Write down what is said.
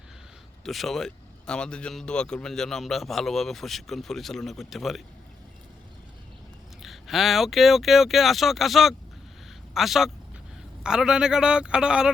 তো সবাই আমাদের জন্য দোয়া করবেন যেন আমরা ভালোভাবে প্রশিক্ষণ পরিচালনা করতে পারি। হ্যাঁ, ওকে ওকে ওকে, আসক আসক আসক, আরও ডাইনে কাটক, আরো আরো।